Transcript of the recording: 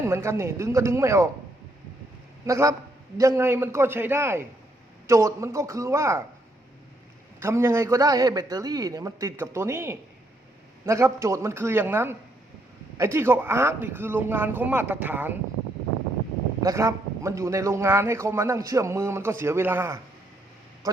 เหมือนกันนี่ ดึงก็ดึงไม่ออก นะครับ ยังไงมันก็ใช้ได้ โจทย์มันก็คือว่า ทำยังไงก็ได้ให้แบตเตอรี่เนี่ยมันติดกับตัวนี้ นะครับ โจทย์มันคืออย่างนั้น ไอ้ที่เขาอาร์คนี่คือโรงงานเขามาตรฐาน นะครับ มันอยู่ในโรงงานให้เขามานั่งเชื่อมมือมันก็เสียเวลา